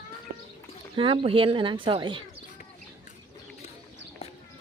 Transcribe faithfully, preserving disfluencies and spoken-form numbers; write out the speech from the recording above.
หาบ่เห็นแล้วนางสอย